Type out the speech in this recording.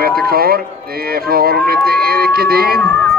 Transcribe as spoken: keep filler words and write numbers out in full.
Meter kvar. Det är frågan om inte Erik Edin.